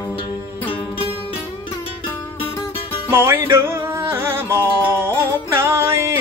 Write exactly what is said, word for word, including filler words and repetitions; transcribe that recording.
Mỗi đứa một nơi.